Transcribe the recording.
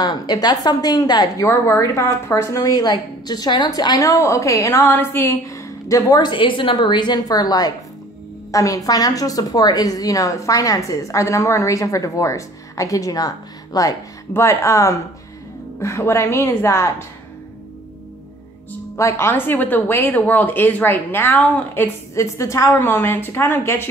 If that's something that you're worried about personally, like, just try not to. I know, okay, in all honesty, divorce is the number reason for, like, I mean, financial support is, you know, finances are the number one reason for divorce. I kid you not. Like, but what I mean is that, like, honestly, with the way the world is right now, it's the tower moment to kind of get you.